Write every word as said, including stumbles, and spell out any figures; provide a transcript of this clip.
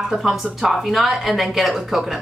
The pumps of Toffee Nut and then get it with coconut.